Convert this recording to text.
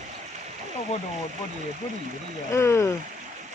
ก็บ่โดดบ่เดดบ่ดีได้ยัง เออ